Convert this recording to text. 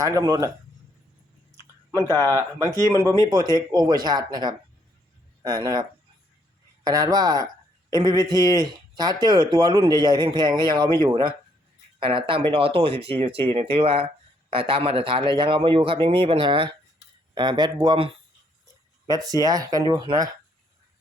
านกำหนดน่ะ มันก็บางทีมันบ่มีprotect overcharge นะครับ นะครับ ขนาดว่า MPPT charger ตัวรุ่นใหญ่ๆ แพงๆ ก็ยังเอาไม่อยู่นะ ขนาดตั้งเป็น auto 14.4เนี่ยถือว่าตามมาตรฐานเลยยังเอาไม่อยู่ครับ ยังมีปัญหาแบตบวม แบตเสียกันอยู่นะ